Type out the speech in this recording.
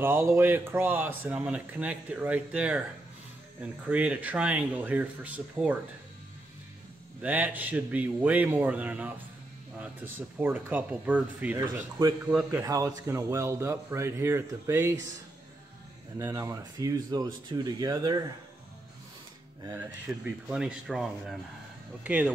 All the way across, and I'm going to connect it right there and create a triangle here for support. That should be way more than enough to support a couple bird feeders. There's a quick look at how it's going to weld up right here at the base, and then I'm going to fuse those two together, and it should be plenty strong then. Okay, the